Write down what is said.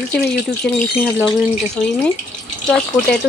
मेरे YouTube channel Sneha blog रसोई में। तो आज पोटैटो।